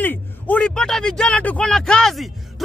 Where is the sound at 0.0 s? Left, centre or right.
Centre.